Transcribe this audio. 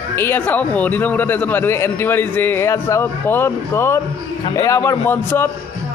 এয়া চাওক, বহুদিনৰ মূৰত এজন মানুহে এণ্ট্ৰি মাৰিছে। এয়া চাওক, কোন কোন এয়া আমাৰ মঞ্চত।